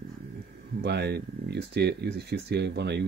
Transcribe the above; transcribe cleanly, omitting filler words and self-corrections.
While you still, if you still want to